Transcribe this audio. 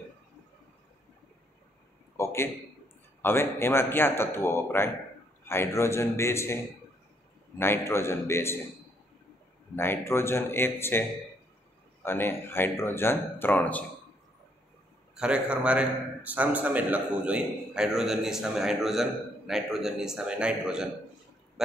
Okay, હવે એમાં કયા તત્વો વપરાય? હાઇડ્રોજન 2 છે, નાઇટ્રોજન 2 છે, નાઇટ્રોજન 1 છે અને હાઇડ્રોજન 3 છે. ખરેખર મારે સામસામે જ લખવું જોઈએ, હાઇડ્રોજનની સામે હાઇડ્રોજન, નાઇટ્રોજનની સામે નાઇટ્રોજન.